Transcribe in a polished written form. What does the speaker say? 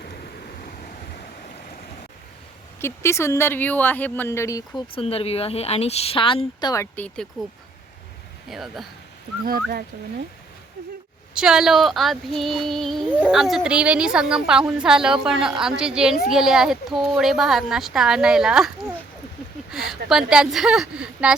किती सुंदर व्ह्यू आहे मंडळी, खूप सुंदर व्ह्यू आहे आणि शांत वाटते इथे खूप. हे बघा. घर राज. चलो, अभि आमचं त्रिवेणी संगम पाहून झालं, पण आमचे जेंट्स गेले आहेत थोडे बाहेर नाश्ता आणायला, पण त्यांचं.